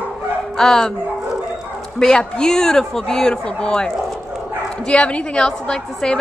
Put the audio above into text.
But yeah, beautiful, beautiful boy. Do you have anything else you'd like to say about